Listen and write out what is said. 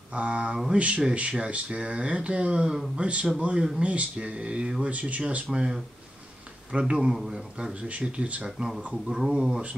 А высшее счастье – это быть собой вместе. И вот сейчас мы продумываем, как защититься от новых угроз.